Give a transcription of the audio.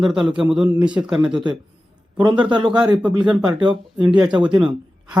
तालुक्यामधून निषेध करण्यात येतोय. पुरंदर तालुका Republican party of इंडियाच्या वतीनं हा.